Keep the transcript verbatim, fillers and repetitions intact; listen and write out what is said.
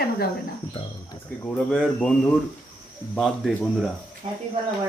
কেন যাবে না? আজকে গৌরবের বন্ধুর বার্থডে বন্ধুরা। হ্যাপি।